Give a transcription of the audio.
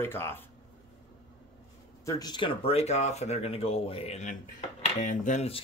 Break off. They're just going to break off and they're going to go away, and then it's